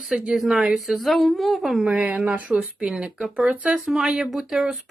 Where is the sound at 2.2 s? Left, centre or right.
Right.